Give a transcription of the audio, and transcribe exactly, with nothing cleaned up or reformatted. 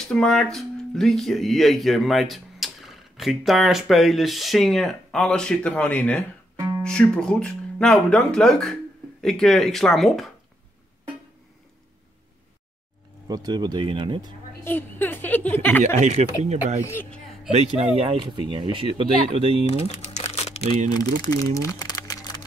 Maakt, liedje, jeetje meid. Gitaar spelen, zingen, alles zit er gewoon in, hè. Supergoed. Nou, bedankt, leuk. Ik, uh, ik sla hem op. Wat, uh, wat deed je nou net? In je eigen vinger bijt. Beetje naar je eigen vinger. Dus je, wat, deed je, wat deed je in je mond? Deed je een dropje in je mond?